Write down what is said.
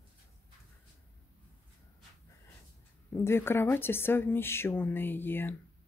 Две кровати совмещенные.